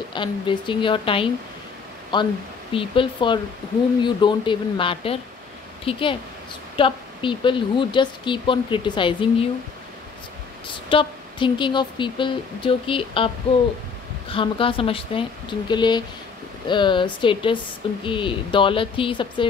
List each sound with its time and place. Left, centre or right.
0.1 s a woman's voice: centre
10.9 s a woman's voice: left
14.3 s a woman's voice: left